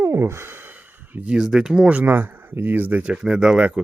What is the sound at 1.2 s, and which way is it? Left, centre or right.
Speech, centre.